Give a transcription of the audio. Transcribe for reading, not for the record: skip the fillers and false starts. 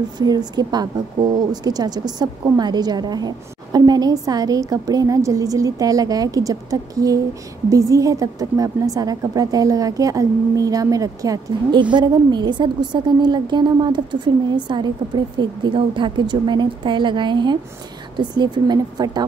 फिर उसके पापा को, उसके चाचा को, सबको मारे जा रहा है। और मैंने सारे कपड़े ना जल्दी जल्दी तय लगाया कि जब तक ये बिज़ी है तब तक मैं अपना सारा कपड़ा तय लगा के अलमीरा में रख के आती हूँ। एक बार अगर मेरे साथ गुस्सा करने लग गया ना माधव, तो फिर मेरे सारे कपड़े फेंक देगा उठा के जो मैंने तय लगाए हैं। तो इसलिए फिर मैंने।